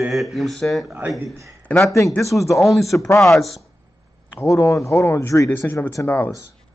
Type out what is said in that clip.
You know what I'm saying? And I think this was the only surprise. Hold on, Dree. They sent you another $10.